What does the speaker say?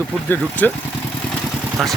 উপর দিয়ে ঢুকছে।